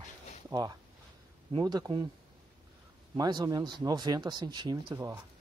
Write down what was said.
Ó, muda com mais ou menos 90 centímetros, ó.